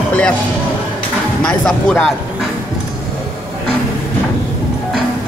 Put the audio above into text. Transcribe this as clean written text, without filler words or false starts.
Completo, mais apurado.